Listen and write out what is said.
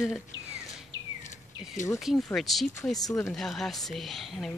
If you're looking for a cheap place to live in Tallahassee and a